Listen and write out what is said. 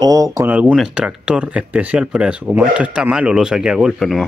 O con algún extractor especial para eso. Como esto está malo, lo saqué a golpe nomás.